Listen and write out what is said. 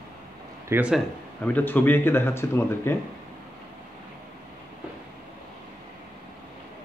ঠিক আছে, আমি এটা ছবি এঁকে দেখাচ্ছি তোমাদেরকে।